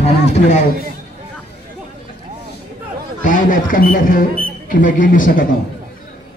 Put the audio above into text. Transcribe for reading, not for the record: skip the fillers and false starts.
पूरा टाइम अतका मिला है कि मैं गिन नहीं सकता हूँ।